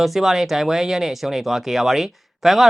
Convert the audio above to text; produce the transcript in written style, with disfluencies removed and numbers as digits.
ဆေးပါနဲ့ဒိုင်ပွဲရက်နဲ့ရှုံးနေသွားခဲ့ရပါတယ်။ဗန်က